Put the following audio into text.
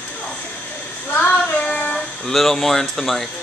Louder. A little more into the mic.